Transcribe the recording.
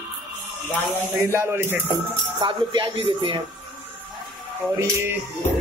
लाल वाली चटनी, साथ में प्याज भी देते हैं। और ये।